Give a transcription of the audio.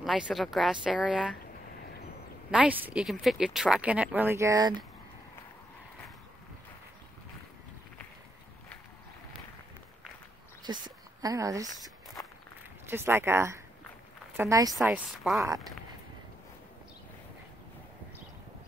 Nice little grass area. Nice, you can fit your truck in it really good. Just, I don't know, this just like a, it's a nice size spot.